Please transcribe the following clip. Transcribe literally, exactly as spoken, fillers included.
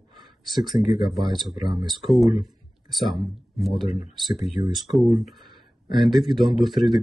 sixteen gigabytes of RAM is cool, some modern C P U is cool, and if you don't do three D